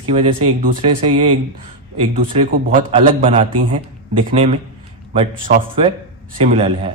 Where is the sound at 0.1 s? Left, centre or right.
Centre.